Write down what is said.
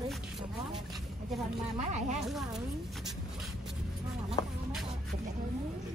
Chụp hình mà máy này ha. Hay là máy tao chụp đẹp hơn.